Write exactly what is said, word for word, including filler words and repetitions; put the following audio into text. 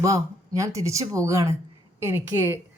വാ, ഞാൻ തിരിച്ചു പോവുകയാണ്. എനിക്ക്.